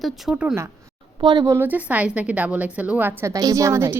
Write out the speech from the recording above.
তো ছোট না। পরে বললো যে সাইজ নাকি XXL। ও আচ্ছা, তাইলে বড় এই যে আমাদের। ভাই।